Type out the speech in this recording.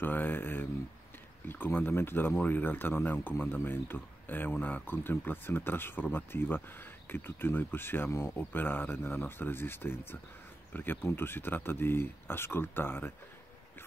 Cioè il comandamento dell'amore in realtà non è un comandamento, è una contemplazione trasformativa che tutti noi possiamo operare nella nostra esistenza, perché appunto si tratta di ascoltare il